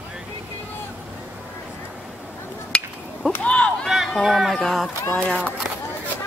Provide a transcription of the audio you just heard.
Oop. Oh my God, fly out.